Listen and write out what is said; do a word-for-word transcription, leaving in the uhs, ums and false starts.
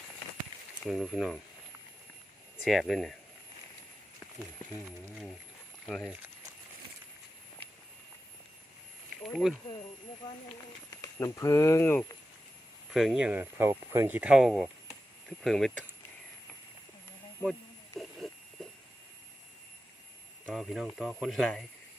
มึงดูพี่น้อง แซ่บเลยเนี่ย อื้อหือเอาให้ โอ้ย อุ้ย เพิงนึกว่ามัน น้ำเพิง เพิงอหย่างอะเผาเพิงขี้เถ้าบ่ คือเพิงไป บ่ ต่อพี่น้องต่อคนหลาย